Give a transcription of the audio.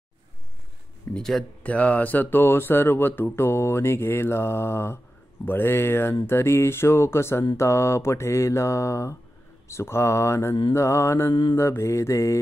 निजध्यास तो सर्व तुटोनी गेला, बळे अंतरी शोक संताप ठेला. सुखानंद आनंद भेदे.